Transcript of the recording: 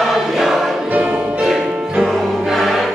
Ja ljubim.